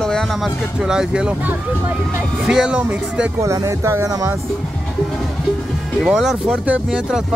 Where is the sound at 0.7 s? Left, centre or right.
Centre.